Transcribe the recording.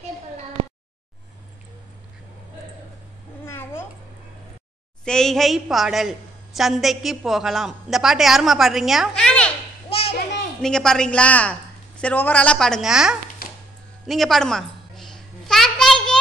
செய்கை பாடல் சந்தைக்கு போகலாம். இந்த பாட்டை யாரும்மா பாடுறீங்க? நீங்கள் பாடுறீங்களா? சரி, ஒவ்வொரு ஆளாக பாடுங்க. நீங்கள் பாடுமா.